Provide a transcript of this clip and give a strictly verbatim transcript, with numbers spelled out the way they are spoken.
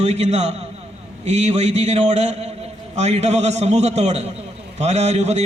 നിർവഹിക്കുന്ന ഈ വൈദികനോട്, ആ ഇടവക സമൂഹത്തോട് പാലാ രൂപത.